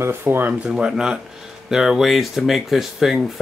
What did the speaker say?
Of the forums and whatnot, there are ways to make this thing